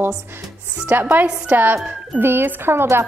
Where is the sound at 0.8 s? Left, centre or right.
Right.